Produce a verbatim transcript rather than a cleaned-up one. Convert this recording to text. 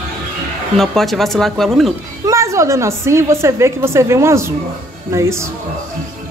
Não pode vacilar com ela um minuto. Mas olhando assim, você vê que você vê um azul, não é isso?